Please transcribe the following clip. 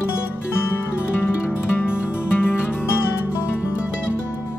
(no speech)